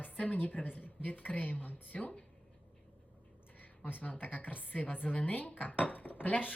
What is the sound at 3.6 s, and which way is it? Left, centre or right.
A woman's voice, left.